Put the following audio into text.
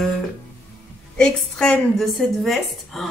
extrême de cette veste.